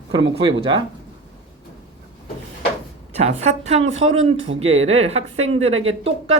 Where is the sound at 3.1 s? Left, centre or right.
Right.